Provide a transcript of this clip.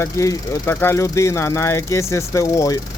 Така людина на якесь СТО.